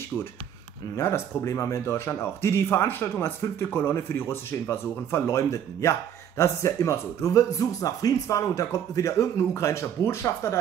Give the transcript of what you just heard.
Gut. Ja, das Problem haben wir in Deutschland auch. Die die Veranstaltung als fünfte Kolonne für die russische Invasoren verleumdeten. Ja, das ist ja immer so. Du suchst nach Friedensverhandlungen und da kommt wieder irgendein ukrainischer Botschafter.